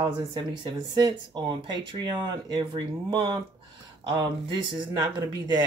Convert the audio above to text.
$5.77 on Patreon every month. This is not going to be that.